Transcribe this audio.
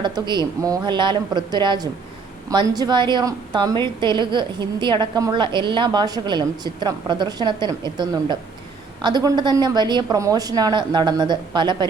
നടത്തുകയും മോഹൻലാലും പൃഥ്വിരാജും മഞ്ജു വാര്യറും തമിഴ്, തെലുഗ്, ഹിന്ദി അടക്കമുള്ള എല്ലാ ഭാഷകളിലും ചിത്രം പ്രദർശനത്തിനും എത്തുന്നുണ്ട്. അതുകൊണ്ട് തന്നെ വലിയ പ്രൊമോഷനാണ് നടന്നത്. പല.